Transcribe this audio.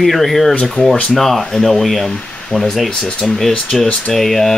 Computer here is, of course, not an OEM Windows 8 system. It's just a